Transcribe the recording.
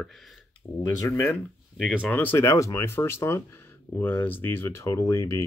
Lizardmen, because honestly, that was my first thought, was these would totally be